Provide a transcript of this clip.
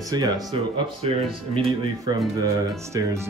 So yeah, so upstairs, immediately from the stairs,